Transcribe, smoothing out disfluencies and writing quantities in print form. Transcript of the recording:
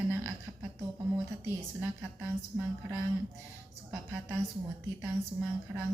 Aggappatto pamodati. Sunakkhattaṃ sumaṅgalaṃ supabhātaṃ suhuṭṭhitaṃ, sumaṅgalaṃ